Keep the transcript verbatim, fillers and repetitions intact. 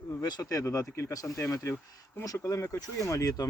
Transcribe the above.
Висоти додати кілька сантиметрів, тому що коли ми кочуємо літом,